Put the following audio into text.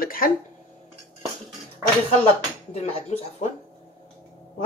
الكحل. غادي نخلط، ندير معدنوس عفوا.